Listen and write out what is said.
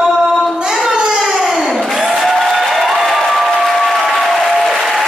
Netherlands.